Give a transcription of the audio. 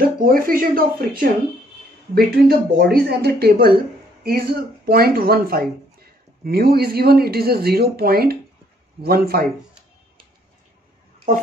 The coefficient of friction between the bodies and the table is 0.15. Mu is given, it is a 0.15. A